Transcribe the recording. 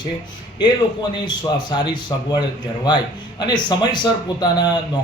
છે, એ લોકોની સારી સગવડ જળવાય અને સમયસર પોતાના.